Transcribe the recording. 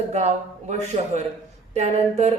गाव व शहर, त्यानंतर.